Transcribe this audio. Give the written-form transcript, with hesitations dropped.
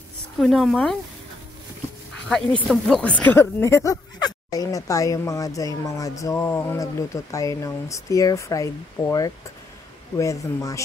Diyos ko naman. Kakainis tong Focus Corner. Kain na tayo mga jay, mga jong. Nagluto tayo ng stir-fried pork with mushroom.